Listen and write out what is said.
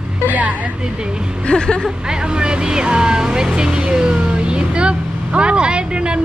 Yeah, every day. I am already watching you YouTube, but I do not.